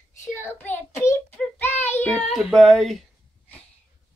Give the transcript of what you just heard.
Super piep erbij. Piep erbij.